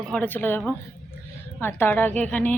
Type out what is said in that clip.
ঘরে চলে যাব। আর তার আগে এখানে।